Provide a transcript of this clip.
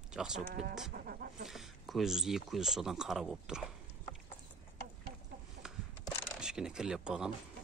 Жақсы болып кетті. Көзі, екі көзі содан қара болып тұр. Кішкене кірлеп қалған.